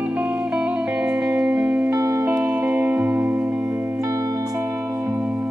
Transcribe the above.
(no speech)